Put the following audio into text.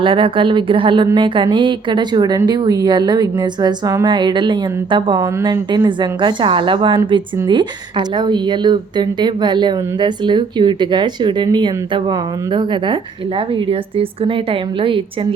రకాల విగ్రహాలు ఉన్నాయి. కానీ ఇక్కడ చూడండి, ఉయ్యాల్లో విఘ్నేశ్వర స్వామి ఐడల్ ఎంత బాగుందంటే నిజంగా చాలా బాగా అనిపించింది. అలా ఉయ్యాలు ఊపుతుంటే భలే ఉంది అసలు, క్యూట్ గా. చూడండి ఎంత బాగుందో కదా. ఇలా వీడియోస్ తీసుకునే టైంలో ఈచ్ అండ్